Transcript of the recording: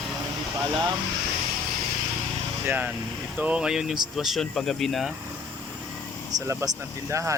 Hindi pa alam. Yan, ito ngayon yung sitwasyon paggabi na sa labas ng tindahan.